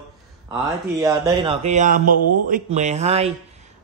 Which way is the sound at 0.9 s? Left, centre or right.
Centre.